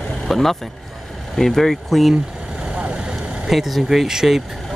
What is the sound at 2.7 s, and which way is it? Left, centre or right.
Vehicle, centre.